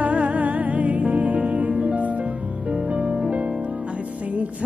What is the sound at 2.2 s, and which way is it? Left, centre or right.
Music, right.